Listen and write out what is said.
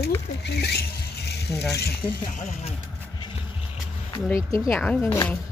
Rồi kiếm cái ổi lên. Mình đi kiếm trái ổi cả nhà.